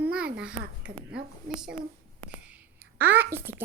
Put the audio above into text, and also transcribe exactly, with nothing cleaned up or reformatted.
Bunlar da hakkında konuşalım. A. İstiklal.